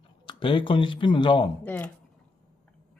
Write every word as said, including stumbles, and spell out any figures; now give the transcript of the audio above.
베이컨이 씹히면서 네.